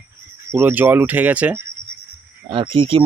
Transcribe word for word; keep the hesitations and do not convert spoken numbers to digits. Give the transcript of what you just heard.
পুরো জল উঠে গেছে। আর কি কি।